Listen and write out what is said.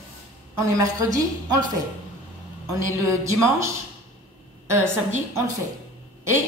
On est mercredi, on le fait. On est le dimanche, samedi, on le fait. Et